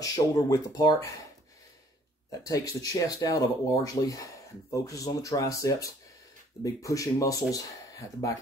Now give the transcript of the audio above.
Shoulder width apart. That takes the chest out of it largely and focuses on the triceps, the big pushing muscles at the back.